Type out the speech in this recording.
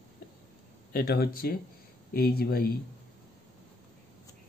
এটা হচ্ছে H by E.